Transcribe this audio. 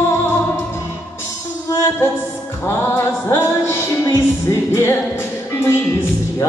В этот сказочный свет мы не зря.